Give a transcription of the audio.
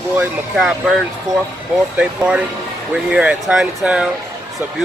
Boy Makai Burton's fourth birthday party. We're here at Tiny Town. It's a beautiful.